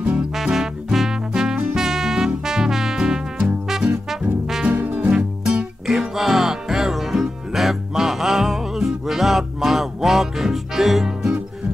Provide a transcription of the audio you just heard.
If I ever left my house without my walking stick,